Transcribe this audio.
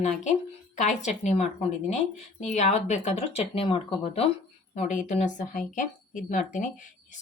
ಚೆನ್ನಾಗಿ ಕಾಯಿ ಚಟ್ನಿ ಮಾಡ್ಕೊಂಡಿದ್ದೀನಿ. ನೀವು ಯಾವ್ದು ಬೇಕಾದರೂ ಚಟ್ನಿ ಮಾಡ್ಕೋಬೋದು. ನೋಡಿ, ಇದನ್ನು ಸಹ ಹೀಗೆ ಇದು ಮಾಡ್ತೀನಿ.